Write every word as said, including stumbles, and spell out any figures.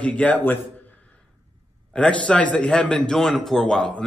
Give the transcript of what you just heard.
You get with an exercise that you haven't been doing for a while. And